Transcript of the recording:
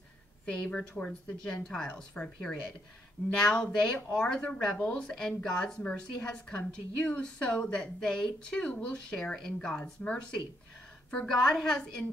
favor towards the Gentiles for a period. Now they are the rebels, and God's mercy has come to you so that they too will share in God's mercy. For God has